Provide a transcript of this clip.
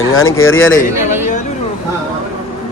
എങ്ങാനും കേറിയാലേ.